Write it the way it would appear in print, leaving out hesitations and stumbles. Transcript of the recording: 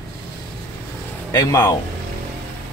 En Mao.